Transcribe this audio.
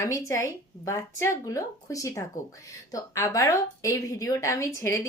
আমি চাই বাচ্চাগুলো খুশি থাকুক। তো আবারও এই ভিডিওটা আমি ছেড়ে।